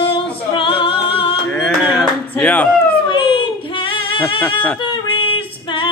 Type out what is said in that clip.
From the mountain, Yeah. Sweet Calvary's.